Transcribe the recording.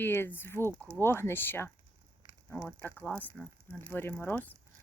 Під звук вогнища. От так класно, на дворі мороз.